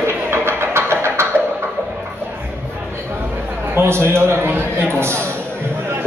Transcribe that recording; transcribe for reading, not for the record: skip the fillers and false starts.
Vamos a ir ahora con Ecos.